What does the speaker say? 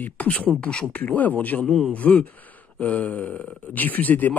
Ils pousseront le bouchon plus loin, ils vont dire nous on veut diffuser des matchs.